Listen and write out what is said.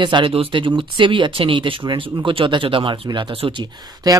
सारे दोस्त थे जो मुझसे भी अच्छे नहीं थे स्टूडेंट्स, उनको 14-14 मार्क्स मिला था, सोचिए। तो यहाँ।